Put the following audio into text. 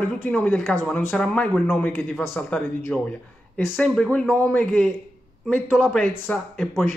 Tutti i nomi del caso, ma non sarà mai quel nome che ti fa saltare di gioia. È sempre quel nome che metto la pezza e poi ci